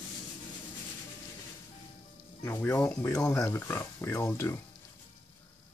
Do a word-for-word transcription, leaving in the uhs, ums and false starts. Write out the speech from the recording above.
You know, we all we all have it rough. We all do.